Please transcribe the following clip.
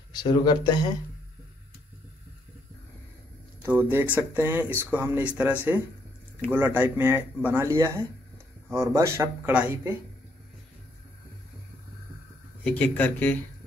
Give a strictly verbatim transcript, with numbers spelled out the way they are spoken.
शुरू करते हैं। तो देख सकते हैं इसको हमने इस तरह से गोला टाइप में बना लिया है और बस अब कढ़ाई पे एक एक करके।